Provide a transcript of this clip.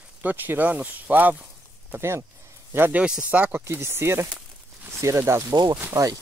Tô tirando os favos, tá vendo? Já deu esse saco aqui de cera. Cera das boas, olha aí.